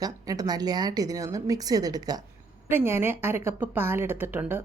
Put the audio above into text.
എന്നിട്ട് നല്ലതായിട്ട് ഇതിനെ ഒന്ന് മിക്സ് ചെയ്തെടുക്കുക. ഇവിടെ ഞാൻ അര കപ്പ് പാലെടുത്തിട്ടുണ്ട്.